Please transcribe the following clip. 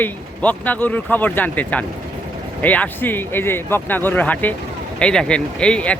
এই বকনা গরুর খবর জানতে চান, এই আসছি এই যে বকনা গরুর হাটে। এই দেখেন, এই এক।